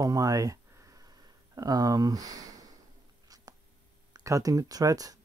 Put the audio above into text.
For my cutting thread.